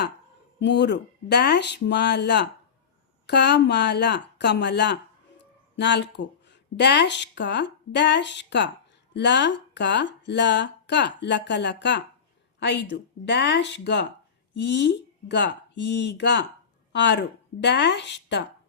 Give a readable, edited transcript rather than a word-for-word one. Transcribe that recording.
3. Dash ಮ ಲ ಕಮಲ ಕಮಲ. 4. Dash ಕ ಡ್ಯಾಶ್ ಕ ಲ ಕ ಲ ಕ ಲಕಲಕ. 5. ಡ್ಯಾಶ್ ಗ ಈ ಗ ಈಗ. 6. ಡ್ಯಾಶ್ ಟ.